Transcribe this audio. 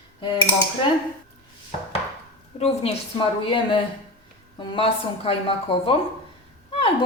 Mokre. Również smarujemy tą masą kajmakową, albo